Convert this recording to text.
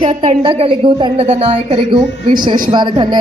ತಂಡಗಳಿಗೂ ತಂಡದ ನಾಯಕರಿಗೂ ವಿಶೇಷವಾದ ಧನ್ಯವಾದ.